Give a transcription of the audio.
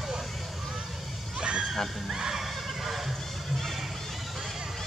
ដាក់ឆាតទៅមក។